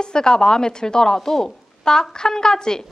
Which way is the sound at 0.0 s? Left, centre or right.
Centre.